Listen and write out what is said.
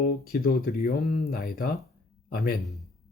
기도드리옵나이다. 아멘.